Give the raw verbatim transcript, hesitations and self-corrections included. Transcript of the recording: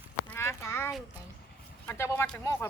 มากันแต่ มันจะบ่มักแตงโมข่อย